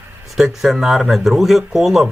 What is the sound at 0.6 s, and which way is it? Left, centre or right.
Speech, centre.